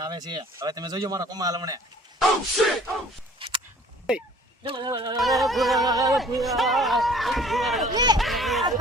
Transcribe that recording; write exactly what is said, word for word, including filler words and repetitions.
આવે છે. હવે તમે જોજો મારો કમાલ હમણે.